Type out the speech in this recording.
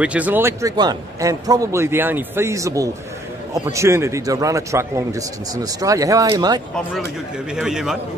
Which is an electric one, and probably the only feasible opportunity to run a truck long distance in Australia. How are you, mate? I'm really good, Kirby. How are you, mate?